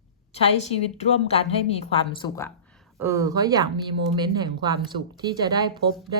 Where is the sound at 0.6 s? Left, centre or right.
Centre.